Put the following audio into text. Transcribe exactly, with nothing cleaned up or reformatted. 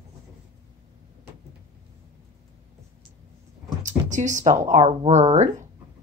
To spell our word.